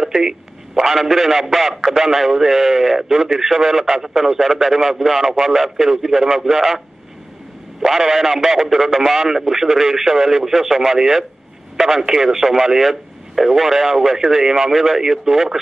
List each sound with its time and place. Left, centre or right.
0.0 s telephone: centre
0.9 s a man's voice: centre
7.8 s a man's voice: centre